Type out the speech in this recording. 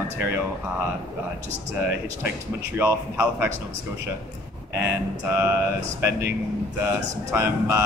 Ontario. Just hitchhiked to Montreal from Halifax, Nova Scotia, and spending some time.